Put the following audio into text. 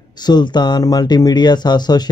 Sultan multi media 700۔